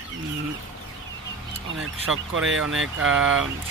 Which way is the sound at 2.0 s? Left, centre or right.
Right.